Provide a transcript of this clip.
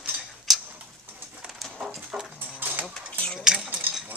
Straighten up.